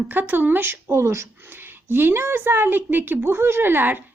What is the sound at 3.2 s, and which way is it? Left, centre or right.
Speech, right.